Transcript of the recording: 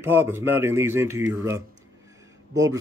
Problems mounting these into your bulb.